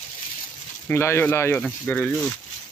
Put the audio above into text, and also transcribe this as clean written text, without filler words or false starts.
Ang layo-layo ng sigarilyo.